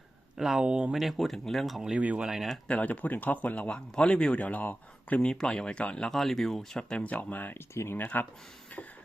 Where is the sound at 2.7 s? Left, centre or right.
Left.